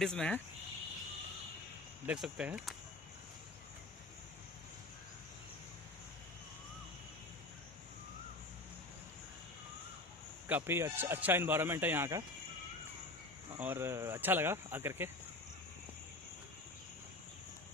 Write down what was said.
इसमें है, देख सकते हैं। काफ़ी अच्छा एनवायरनमेंट है यहाँ का और अच्छा लगा आकर के।